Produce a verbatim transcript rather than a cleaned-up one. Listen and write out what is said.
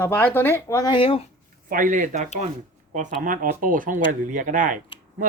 ต่อไปตัวนี้ว่าไงฮิว ไฟเลดดากอนความสามารถ auto ช่อง van หรือ rear ก็ได้ เมื่อ